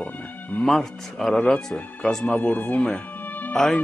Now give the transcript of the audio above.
է։ Մարդ արարածը կազմավորվում է այն։